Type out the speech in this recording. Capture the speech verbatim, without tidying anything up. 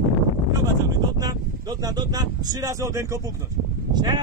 Wprowadzamy do dna, do dna, do dna, trzy razy odenko puknąć.